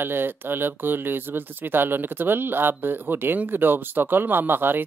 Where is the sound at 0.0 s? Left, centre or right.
Right.